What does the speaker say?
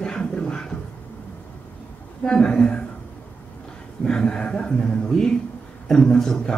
لحد اللحظة. ما معنى هذا؟ معنى هذا أننا نريد أن نترك.